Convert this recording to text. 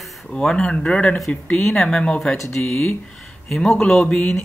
115 mm of Hg, hemoglobin.